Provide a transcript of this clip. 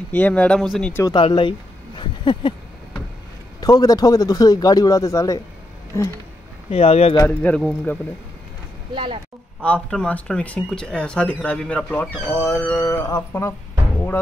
ये मैडम उसे नीचे उतार लाई। ठोक दे ठोक दे, दूसरी गाड़ी उड़ाते साले। ये आ गया गाड़ी घर घूम के अपने। After master mixing कुछ ऐसा दिख रहा है अभी मेरा प्लॉट। और आपको ना थोड़ा।